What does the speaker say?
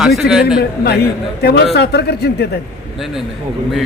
असं काय नाही. नाही, त्यामुळे सातारकर चिंतेत आहेत. नाही नाही नाही, तुम्ही.